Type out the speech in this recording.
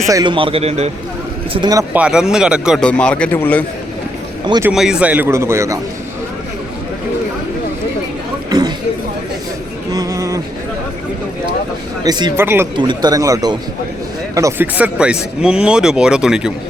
സൈഡിലും മാർക്കറ്റ് ഉണ്ട്. പക്ഷെ ഇതിങ്ങനെ പരന്ന് കിടക്കും കേട്ടോ മാർക്കറ്റ് ഫുള്ള്. നമുക്ക് ചുമ്മാ ഈ സൈഡിൽ കൂടെ ഒന്ന് പോയി നോക്കാം. ഇവിടെയുള്ള തുണിത്തരങ്ങളാട്ടോ കേട്ടോ. ഫിക്സഡ് പ്രൈസ് 300 രൂപ ഓരോ തുണിക്കും.